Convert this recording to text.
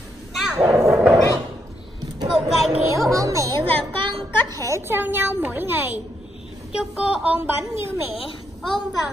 Đâu? Đây. Một vài kiểu ôm mẹ và con có thể trao nhau mỗi ngày. Cho cô ôm bánh như mẹ, ôm vào.